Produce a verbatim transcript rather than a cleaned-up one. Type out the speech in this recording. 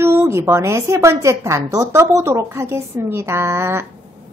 쭉 이번에 세 번째 단도 떠보도록 하겠습니다.